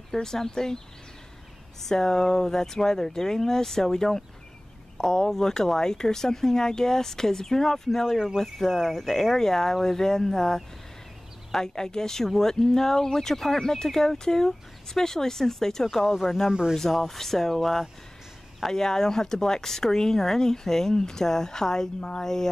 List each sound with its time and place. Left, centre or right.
0.1 s speech: centre
1.9 s speech: centre
18.7 s speech: centre